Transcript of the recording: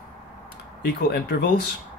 Equal intervals.